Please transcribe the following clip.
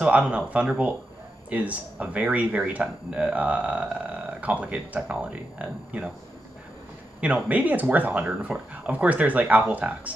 I don't know, Thunderbolt is a very, very complicated technology, and you know, maybe it's worth 104. Of course, there's like Apple tax.